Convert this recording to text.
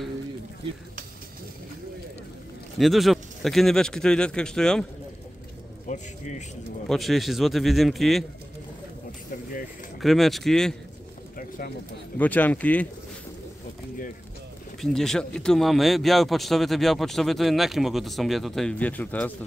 Niedużo. Takie nyweczki to ile kosztują? Po 30 zł. Po 30 zł widymki. Po 40. Krymeczki. Tak samo. Bocianki. Po 50. 50. I tu mamy biały pocztowy, te białe pocztowe to jednaki mogą to są ja tutaj wieczór teraz.